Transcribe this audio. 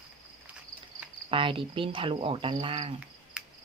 ปลายริบบิ้นทะลุออกด้านล่าง